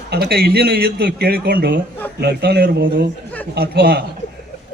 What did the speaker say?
ಅದಕ್ಕೆ ಇಲ್ಲಿನೂ ಇದ್ದು ಕೇಳಿಕೊಂಡು ನಗ್ತಾನೆ ಇರ್ಬೋದು ಅಥವಾ.